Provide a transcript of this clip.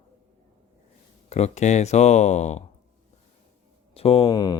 그렇게 해서 총